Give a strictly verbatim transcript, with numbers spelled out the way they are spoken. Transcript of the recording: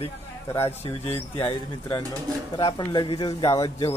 तर आज शिवजयंती आहे मित्रांनो, तर आपण लगेचच गावात जेवण.